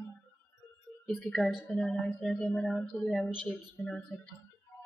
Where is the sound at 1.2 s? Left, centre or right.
Centre.